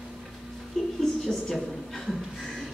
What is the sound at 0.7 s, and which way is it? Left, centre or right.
Music, centre.